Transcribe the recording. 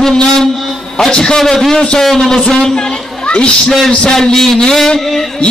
Bulunan açık hava düğün salonumuzun işlevselliğini.